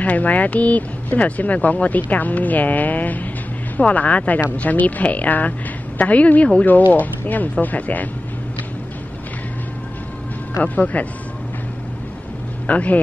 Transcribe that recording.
係買一啲，即係頭先咪講過啲金嘅，不過我懶得滯就唔想搣皮啦。但係呢個搣好咗喎，點解唔 focus 嘅？我 focus。OK。